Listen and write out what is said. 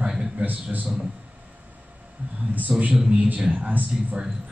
Private messages on social media asking for